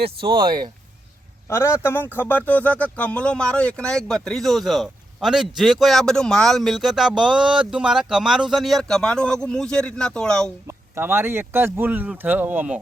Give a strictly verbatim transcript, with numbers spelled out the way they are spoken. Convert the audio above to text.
સો એ. અરે, તમને ખબર તો છે કે કમલો મારો એકના એક ભત્રીજો છે અને જે કોઈ આ બધું માલ મિલકત આ બધું મારા કમાનું છે ને યાર, કમાનું હગું હું છે રીતના તોડાવું? તમારી એક જ ભૂલ થ- ઓમો.